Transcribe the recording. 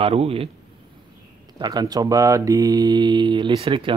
Baru ya. Kita akan coba di listrik yang